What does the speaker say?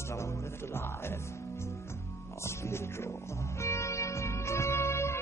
No one left alive. Must be a draw.